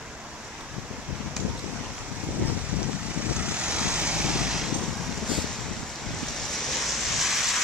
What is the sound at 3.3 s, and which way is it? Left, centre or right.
Vehicle, right.